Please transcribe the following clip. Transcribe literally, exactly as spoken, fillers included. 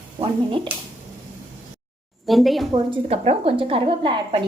One minute. வெந்தயம் பொரிஞ்சதுக்கப்புறம் கொஞ்சம் கருவேப்பிலை ஆட் பண்ணி.